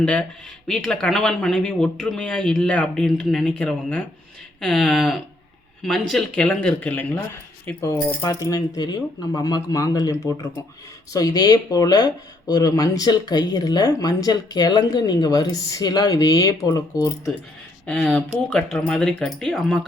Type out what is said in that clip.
வீட்டில் கணவன் மனைவி ஒற்றுமையாக இல்லை அப்படின்ட்டு நினைக்கிறவங்க, மஞ்சள் கிழங்கு இருக்குது இல்லைங்களா? இப்போது பார்த்தீங்கன்னா எனக்கு தெரியும், நம்ம அம்மாவுக்கு மாங்கல்யம் போட்டிருக்கோம். ஸோ இதே போல் ஒரு மஞ்சள் கயிறில் மஞ்சள் கிழங்கு நீங்கள் வரிசையிலாக இதே போல் கோர்த்து பூ கட்டுற மாதிரி கட்டி அம்மா.